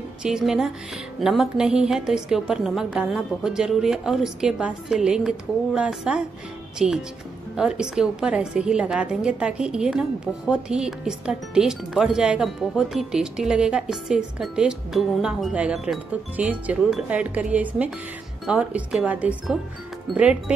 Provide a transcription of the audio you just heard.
चीज़ में ना नमक नहीं है, तो इसके ऊपर नमक डालना बहुत ज़रूरी है। और उसके बाद से लेंगे थोड़ा सा चीज़ और इसके ऊपर ऐसे ही लगा देंगे ताकि ये ना बहुत ही इसका टेस्ट बढ़ जाएगा, बहुत ही टेस्टी लगेगा। इससे इसका टेस्ट दोगुना हो जाएगा फ्रेंड्स। तो चीज़ ज़रूर ऐड करिए इसमें। और इसके बाद इसको ब्रेड पे।